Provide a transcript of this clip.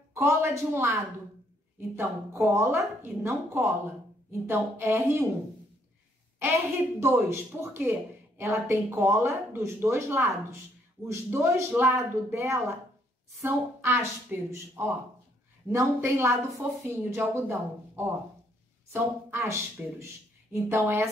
Cola de um lado. Então, cola e não cola. Então, R1. R2, por quê? Ela tem cola dos dois lados. Os dois lados dela são ásperos, ó. Não tem lado fofinho de algodão, ó. São ásperos. Então,